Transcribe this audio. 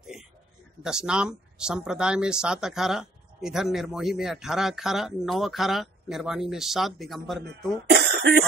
हैं। दसनाम संप्रदाय में 7 अखाड़ा, इधर निर्मोही में 18 अखाड़ा, 9 अखाड़ा, निर्वाणी में 7, दिगंबर में 2।